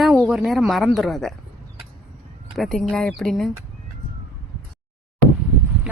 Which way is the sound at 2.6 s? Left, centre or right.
Centre.